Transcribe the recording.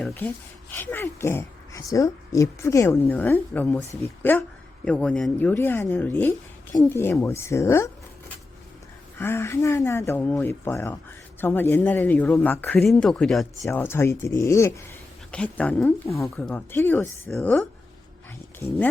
이렇게 해맑게 아주 예쁘게 웃는 그런 모습이 있고요. 요거는 요리하는 우리 캔디의 모습. 아, 하나하나 너무 예뻐요. 정말 옛날에는 요런 막 그림도 그렸죠. 저희들이 이렇게 했던 그거 테리우스 이렇게 있는.